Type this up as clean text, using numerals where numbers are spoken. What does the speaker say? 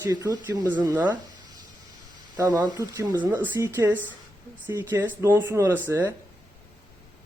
Tut cımbızınla. Tamam, tut cımbızınla, ısıyı kes. Isıyı kes. Donsun orası.